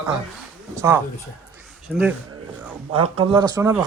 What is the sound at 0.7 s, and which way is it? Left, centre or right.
A man's voice, centre.